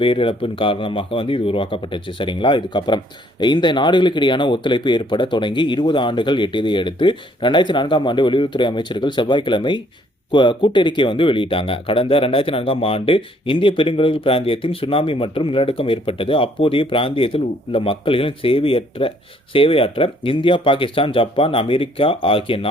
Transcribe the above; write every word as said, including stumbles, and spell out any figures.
பேரிழப்பின் காரணமாக வந்து இது உருவாக்கப்பட்டுச்சு, சரிங்களா? இதுக்கப்புறம் இந்த நாடுகளுக்கு இடையான ஒத்துழைப்பு ஏற்பட தொடங்கி இருபது ஆண்டுகள் எட்டியதை அடுத்து ரெண்டாயிரத்தி நான்காம் ஆண்டு வெளியுறவுத்துறை அமைச்சர்கள் செவ்வாய்க்கிழமை கூ- கூட்டறிக்கை வந்து வெளியிட்டாங்க. கடந்த ரெண்டாயிரத்தி நான்காம் ஆண்டு இந்திய பெருங்கடல் பிராந்தியத்தில் சுனாமி மற்றும் நிலநடுக்கம் ஏற்பட்டது. அப்போதைய பிராந்தியத்தில் உள்ள மக்களின் சேவையற்ற சேவையாற்ற இந்தியா, பாகிஸ்தான், ஜப்பான், அமெரிக்கா ஆகிய.